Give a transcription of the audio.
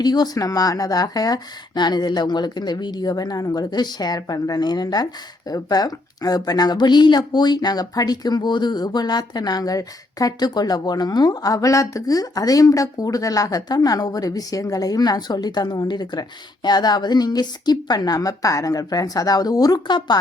பிரியோசனமானதாக நான் இதில் உங்களுக்கு இந்த வீடியோவை நான் உங்களுக்கு ஷேர் பண்ணுறேன். ஏனென்றால் இப்போ நாங்கள் வெளியில் போய் நாங்கள் படிக்கும்போது எவ்வளோத்த நாங்கள் கற்றுக்கொள்ள போனோமோ அவ்வளோத்துக்கு அதையும் விட கூடுதலாகத்தான் நான் ஒவ்வொரு விஷயங்களையும் நான் சொல்லி தந்து கொண்டு இருக்கிறேன். அதாவது நீங்கள் ஸ்கிப் பண்ணாமல் பாருங்கள் ஃப்ரெண்ட்ஸ். அதாவது ஒருக்கா.